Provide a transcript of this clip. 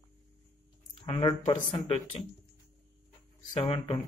100% వచ్చి 720.